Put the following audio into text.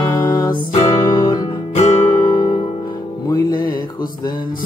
Muy lejos del